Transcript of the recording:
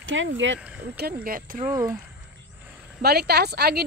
We can't get through. Balik taas agi.